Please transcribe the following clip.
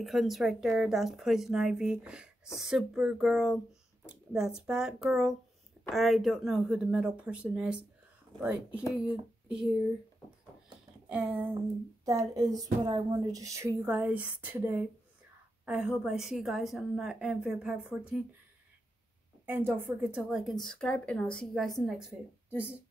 Comes right there, that's Poison Ivy. Supergirl, that's Batgirl. I don't know who the middle person is, but here, and that is what I wanted to show you guys today. I hope I see you guys on Vampire 14. And don't forget to like and subscribe, and I'll see you guys in the next video. Deuces.